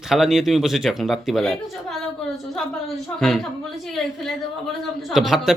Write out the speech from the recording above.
থালা নিয়ে তুমি বসেছো এখন রাত্রিবেলায়। দেখেছো, ভালো করেছো, সব ভালো করেছো। সকালে খাবো বলেছি, ফেলে দেবো বলেছিলাম তো। তো ভাতটা।